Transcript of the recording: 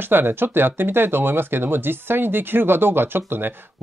したらね、ちょっとやってみたいと思いますけども、実際にできるかどうかはちょっとね、